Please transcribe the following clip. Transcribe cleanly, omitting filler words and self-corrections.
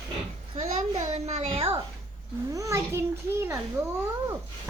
เขาเริ่มเดินมาแล้วมากินขี้เหรอลูก